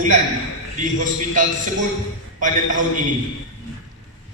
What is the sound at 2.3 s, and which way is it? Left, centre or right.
Speech, right.